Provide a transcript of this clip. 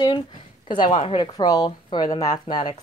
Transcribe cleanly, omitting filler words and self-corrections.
Soon, because I want her to crawl for the mathematics.